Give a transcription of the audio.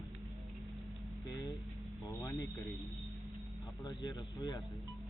કે ભવાની કરીને આપણો જે રસોઈયા છે.